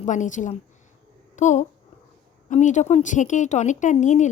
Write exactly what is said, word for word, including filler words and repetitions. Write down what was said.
বানিয়েছিলাম। তো আমি যখন ছেঁকে এই টনিকটা নিয়ে নিলাম।